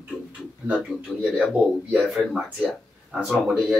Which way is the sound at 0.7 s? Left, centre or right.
Centre.